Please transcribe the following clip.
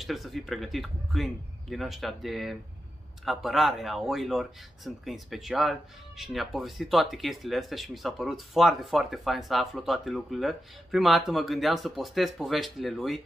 Trebuie să fii pregătit cu câini din ăștia de apărare a oilor, sunt câini speciali și ne-a povestit toate chestiile astea și mi s-a părut foarte, foarte fain să aflu toate lucrurile. Prima dată mă gândeam să postez poveștile lui.